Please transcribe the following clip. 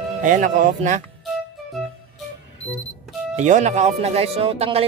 Ayan, naka-off na. Ayun, naka-off na guys. So tanggalin.